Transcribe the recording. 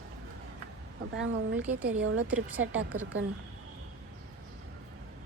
பாருங்க, உங்களுக்கே தெரியும் எவ்வளோ த்ரிப்ஸ் அட்டாக் இருக்குன்னு.